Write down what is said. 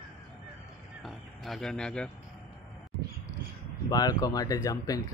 આગળ ને આગળ બાળકો માટે જમ્પિંગ.